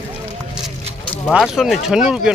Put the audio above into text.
1296 રૂપિયા.